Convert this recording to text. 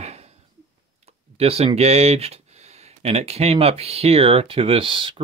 Disengaged, and it came up here to this screw.